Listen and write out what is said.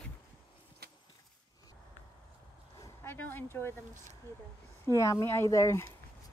I don't enjoy the mosquitoes. Yeah, me either.